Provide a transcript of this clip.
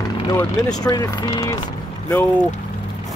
No administrative fees, no